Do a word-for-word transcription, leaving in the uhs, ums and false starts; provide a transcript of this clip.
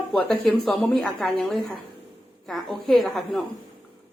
ปวดแต่เข็มสองบ่มีอาการหยังเลยค่ะ กะโอเคแล้วค่ะพี่น้อง